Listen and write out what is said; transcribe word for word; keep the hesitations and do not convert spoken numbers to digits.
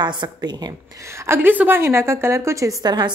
सकते हैं। अगली सुबह हिना का कलर कुछ इस तरह।